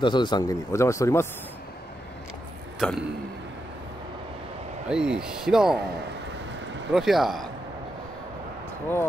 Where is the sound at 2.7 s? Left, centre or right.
Centre.